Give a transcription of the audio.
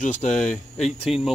Just a 18